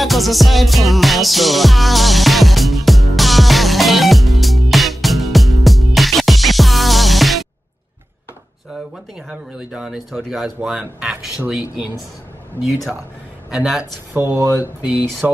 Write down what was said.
'Cause aside from my soul. So one thing I haven't really done is told you guys why I'm actually in Utah, and that's for the Soul.